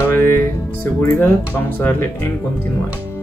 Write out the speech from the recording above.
De seguridad, vamos a darle en continuar.